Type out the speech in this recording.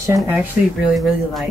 I actually really, really like.